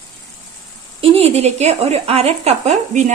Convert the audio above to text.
ഇനി ഇതിലേക്ക് ഒരു 1/2 കപ്പ്.